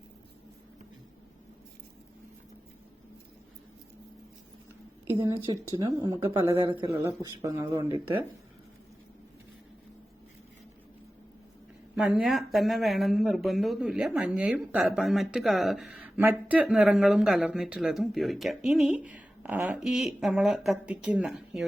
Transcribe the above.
ഇതിന് ചുറ്റിനും നമുക്ക് പലതരത്തിലുള്ള പുഷ്പങ്ങൾ കൊണ്ടിട്ട്, മഞ്ഞ തന്നെ വേണമെന്ന് നിർബന്ധമൊന്നുമില്ല, മഞ്ഞയും മറ്റ് നിറങ്ങളും കലർന്നിട്ടുള്ളതും ഉപയോഗിക്കാം. ഇനി ഈ നമ്മൾ കത്തിക്കുന്ന ഈ